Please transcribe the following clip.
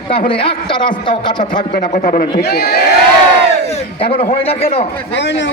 তাহলে একটা রাস্তাও কাঁচা থাকবে না। কথা বলেন ঠিক কিনা? এখন হয় না কেন?